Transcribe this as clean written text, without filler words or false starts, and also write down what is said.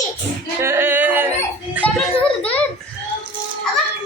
धर धर.